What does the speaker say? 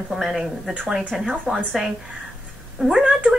Implementing the 2010 health law and saying, we're not doing